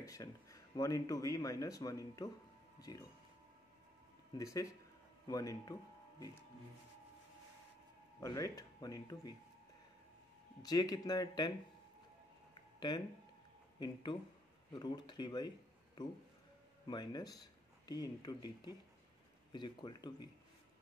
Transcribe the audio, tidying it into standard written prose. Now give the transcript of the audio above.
Direction 1 into v minus 1 into 0. This is 1 into v. Alright, 1 into v. J कितना है? 10, 10 into root 3 by 2 minus t into dt is equal to v.